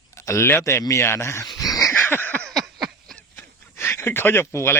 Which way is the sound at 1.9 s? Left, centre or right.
Left.